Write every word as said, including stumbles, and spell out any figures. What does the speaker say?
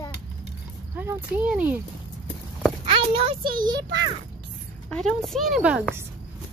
I don't see any. I don't see any bugs. I don't see any bugs.